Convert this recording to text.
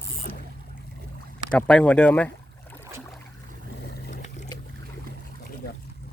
กลับไปหัวเดิมไหม